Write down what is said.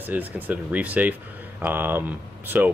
Is considered reef safe. So